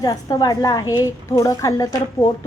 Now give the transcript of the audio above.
जास्त वाढला आहे, थोडं खाल्लं तर पोट.